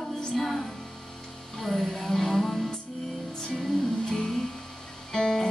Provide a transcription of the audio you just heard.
Was not what I wanted to be.